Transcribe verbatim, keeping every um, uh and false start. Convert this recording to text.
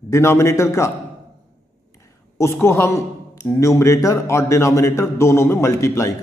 Denominator का, उसको हम न्यूमरेटर और डिनोमिनेटर दोनों में मल्टीप्लाई।